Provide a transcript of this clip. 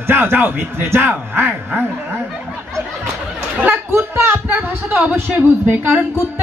যাও যাও ভিতরে যাও। না, কুত্তা আপনার ভাষা তো অবশ্যই বুঝবে, কারণ কুত্তা।